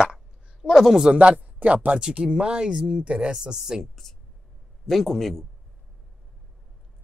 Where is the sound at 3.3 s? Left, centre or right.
Centre.